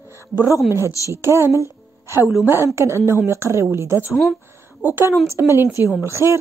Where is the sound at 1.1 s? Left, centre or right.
Right.